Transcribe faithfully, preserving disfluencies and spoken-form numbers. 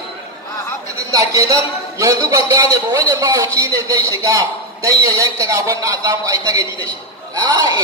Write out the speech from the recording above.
A haka nan na kenan. Yanzu ban gane ba, wani mahauci ne zai shiga dan ya yanka ragon na a samu a yi tagadi da shi? La.